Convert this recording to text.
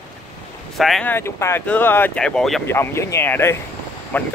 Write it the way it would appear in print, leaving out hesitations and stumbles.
Sáng chúng ta cứ chạy bộ vòng vòng dưới nhà đi. Mình.